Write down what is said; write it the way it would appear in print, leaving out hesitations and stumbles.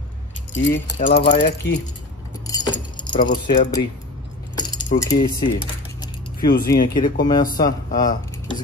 E ela vai aqui para você abrir, porque esse fiozinho aqui ele começa a